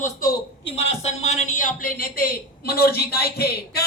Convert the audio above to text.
समजतो की मला सन्माननीय आपले नेते मनोहरजी गायखे. त्या.